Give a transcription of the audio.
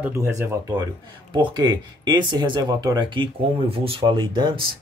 Do reservatório. Porque esse reservatório aqui, como eu vos falei antes,